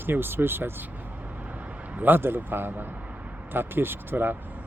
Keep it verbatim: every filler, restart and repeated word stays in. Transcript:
Usłyszeć Guadalupana, ta pieśń, która